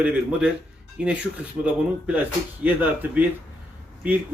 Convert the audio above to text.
Bir model. Yine şu kısmı da bunun plastik 7+1 1.